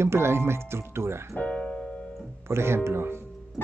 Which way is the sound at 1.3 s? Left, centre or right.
Left.